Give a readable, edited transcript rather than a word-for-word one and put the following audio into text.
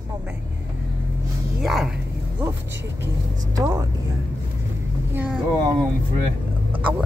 Mummy. Yeah, you love chickens, don't you? Yeah. Go on, Humphrey.